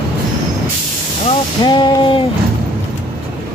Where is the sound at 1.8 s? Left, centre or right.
Left.